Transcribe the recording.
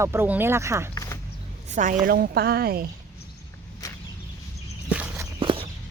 เราปรุงนี่แหละค่ะ ใส่ลงไป